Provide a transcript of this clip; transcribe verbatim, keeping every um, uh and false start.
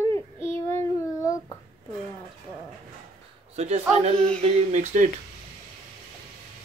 Even look proper. So just finally mixed it.